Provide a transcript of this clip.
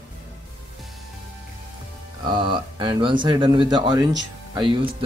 And once I done with the orange, I use